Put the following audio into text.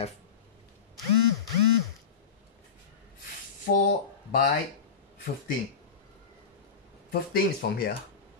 4 by 15. 15 is from here.